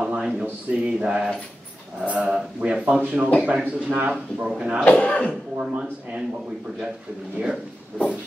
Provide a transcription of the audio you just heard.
Line, you'll see that we have functional expenses now broken out 4 months and what we project for the year, which is